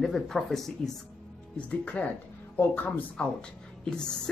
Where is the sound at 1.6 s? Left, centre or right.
Left.